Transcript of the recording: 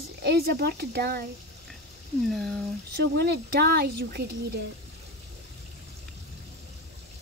It's about to die. No. So when it dies, you could eat it.